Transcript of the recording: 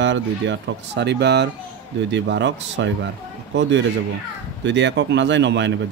2 দি 8ক চাৰিবাৰ, 2 দি 12ক ছয়বাৰ। আকৌ দুইৰে যাব। 2 দি 1ক নাযায়, নমাই আনিবা।